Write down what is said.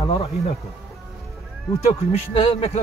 على روحي ناكل وتاكل، مش الماكلة.